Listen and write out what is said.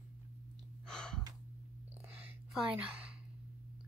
Fine.